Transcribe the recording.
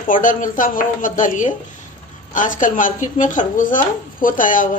Powder मिलता वो मत डालिए। आजकल मार्केट में खरबूजा बहुत आया हुआ।